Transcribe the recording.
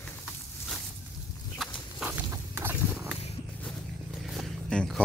Hàng.